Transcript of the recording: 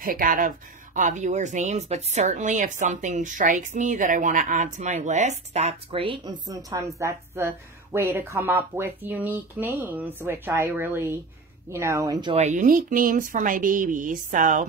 pick out of viewers' names, but certainly if something strikes me that I want to add to my list, that's great. And sometimes that's the way to come up with unique names, which I really, you know, enjoy unique names for my babies. So